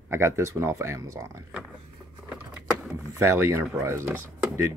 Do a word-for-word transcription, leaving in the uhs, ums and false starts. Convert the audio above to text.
I got this one off of Amazon. Valley Enterprises did.